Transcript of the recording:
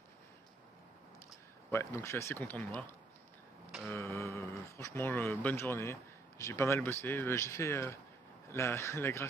Ouais, donc je suis assez content de moi. Franchement, bonne journée. J'ai pas mal bossé. J'ai fait la